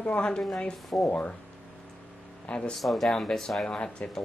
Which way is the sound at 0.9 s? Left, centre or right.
Left.